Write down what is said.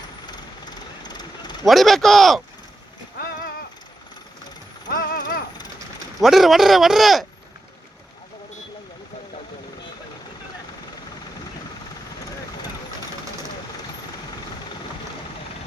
ಹೊಡಿಬೇಕು. ಹೊಡ್ರಿ ಹೊಡ್ರಿ ಹೊಡ್ರಿ.